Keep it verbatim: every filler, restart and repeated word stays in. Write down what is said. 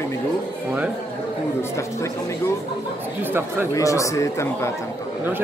Mego. Ouais. Beaucoup de Star Trek en Mego. C'est du Star Trek. ah. Oui, je sais, t'aimes pas, t'aimes pas. Non,